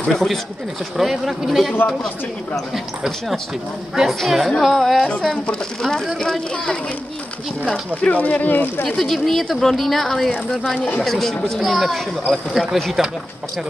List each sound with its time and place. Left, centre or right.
0.0 s speech: centre
8.0 s speech: left
8.8 s speech: centre